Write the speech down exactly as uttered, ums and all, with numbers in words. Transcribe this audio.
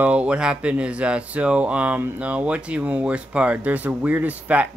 So what happened is that, so, um, now what's even worse part? There's the weirdest fat